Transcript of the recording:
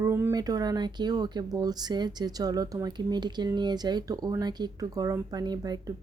Roommate ওরা নাকি ওকে বলছে যে চলো তোমাকে মেডিকেল নিয়ে যাই। তো ও নাকি একটু গরম পানি বা একটু